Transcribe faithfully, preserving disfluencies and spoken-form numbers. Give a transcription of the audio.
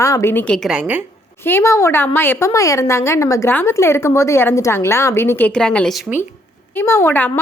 அப்படின்னு கேட்குறாங்க. ஹேமாவோட அம்மா எப்பம்மா இறந்தாங்க? நம்ம கிராமத்தில் இருக்கும்போது இறந்துட்டாங்களா அப்படின்னு கேட்குறாங்க லட்சுமி. ஹேமாவோட அம்மா.